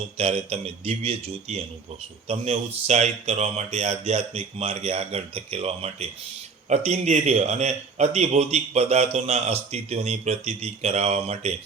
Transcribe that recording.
ત્યારે તમે દિવ્ય જ્યોતિ અનુભવશો. તમને ઉત્સાહિત કરવા માટે, આધ્યાત્મિક માર્ગે આગળ ધકેલવા માટે, અતિન્દ્રિય અને અતિભૌતિક પદાર્થોના અસ્તિત્વની પ્રતીતિ કરાવવા માટે.